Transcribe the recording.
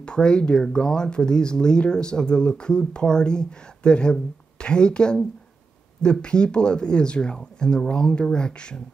Pray, dear God, for these leaders of the Likud party that have taken the people of Israel in the wrong direction.